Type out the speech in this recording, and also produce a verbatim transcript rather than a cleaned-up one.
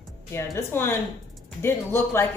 Yeah, this one didn't look like